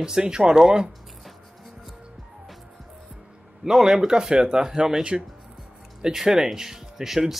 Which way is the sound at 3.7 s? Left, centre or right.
Centre.